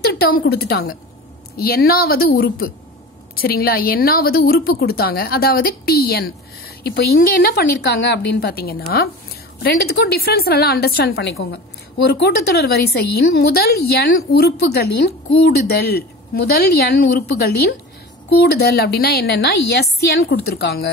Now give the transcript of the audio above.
Term கொடுத்துட்டாங்க, என்னாவது உறுப்பு, சரிங்களா? என்னாவது உறுப்பு கொடுத்தாங்க, அதாவது TN. இப்போ இங்க என்ன பண்ணிருக்காங்க அப்படின்னு பாத்தீங்கன்னா, ரெண்டுத்துக்கும் டிஃபரன்ஸ் நல்லா அண்டர்ஸ்டாண்ட் பண்ணிக்கோங்க. ஒரு கூட்டுத்தொடர் வரிசையின் முதல் எண் உறுப்புகளின் கூடுதல், முதல் எண் உறுப்புகளின் கூடுதல் அப்படின்னா என்னன்னா SN கொடுத்திருக்காங்க.